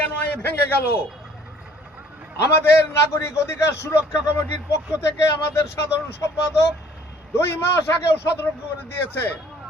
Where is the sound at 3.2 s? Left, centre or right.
Left.